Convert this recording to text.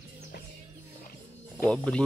Cobrinha.